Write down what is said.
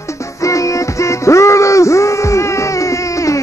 Here it is.